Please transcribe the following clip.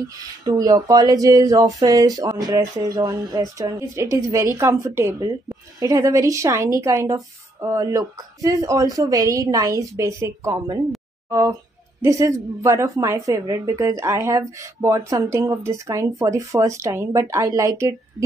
To your colleges, office, on dresses, on western. It is very comfortable. It has a very shiny kind of look. This is also very nice, basic, common. This is one of my favorite because I have bought something of this kind for the first time, but I like it.